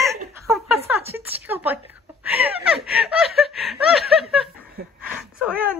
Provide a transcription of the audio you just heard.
엄마 사진 찍어봐 이거. 소연.